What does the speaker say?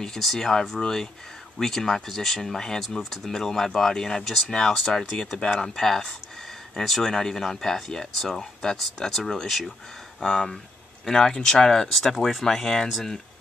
You can see how I've really weakened my position. My hands moved to the middle of my body, and I've just now started to get the bat on path, and it's really not even on path yet, so that's a real issue. And now I can try to step away from my hands and